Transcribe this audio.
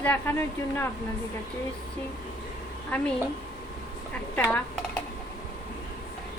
দেখানোর জন্য আপনাদের কাছে এসেছি। আমি একটা।